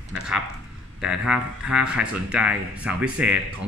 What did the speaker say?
นะครับ แต่ถ้าใครสนใจสั่งพิเศษของ